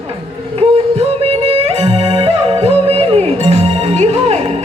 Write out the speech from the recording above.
বন্ধু বিনে, বন্ধু বিনে কি হয়?